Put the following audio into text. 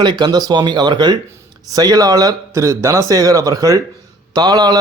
கந்தசுவாமி அவர்கள், செயலாளர் திரு தனசேகர் அவர்கள், தாளாளர்.